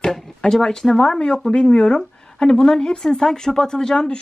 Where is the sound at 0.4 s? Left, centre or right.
Centre.